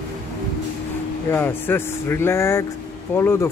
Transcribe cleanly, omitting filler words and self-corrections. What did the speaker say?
Yeah, just relax, follow the